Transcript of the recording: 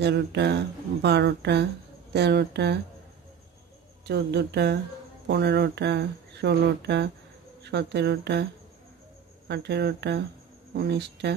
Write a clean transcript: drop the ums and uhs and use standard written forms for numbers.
11টা, 12টা, 13টা, 14টা, 15টা, 16টা, 17টা, 18টা, 19টা।